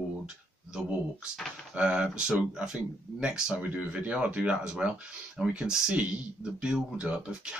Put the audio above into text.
The walks. So I think next time we do a video, I'll do that as well, and we can see the build-up of.